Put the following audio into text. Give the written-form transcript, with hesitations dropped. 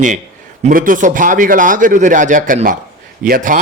മൃദുസ്വഭാവികളാകരുത് രാജാക്കന്മാർ.